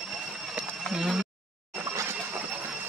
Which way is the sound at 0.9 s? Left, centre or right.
Centre.